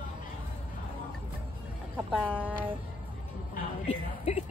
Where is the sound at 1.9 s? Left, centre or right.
Centre.